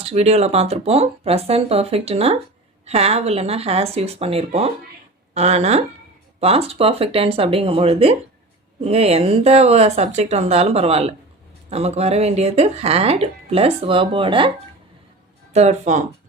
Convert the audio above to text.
வீடியோவில் பார்த்துருப்போம், present பர்ஃபெக்ட்னா have இல்லைன்னா ஹேஸ் யூஸ் பண்ணியிருப்போம். ஆனால் past perfect tense அப்படிங்கும் பொழுது இங்கே எந்த சப்ஜெக்ட் வந்தாலும் பரவாயில்ல, நமக்கு வர வேண்டியது ஹேட் ப்ளஸ் வேர்போட தேர்ட் ஃபார்ம்.